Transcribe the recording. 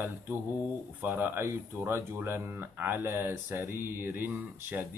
دخلته فرأيت رجلا على سرير شديد.